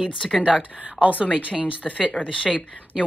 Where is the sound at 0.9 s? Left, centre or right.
Right.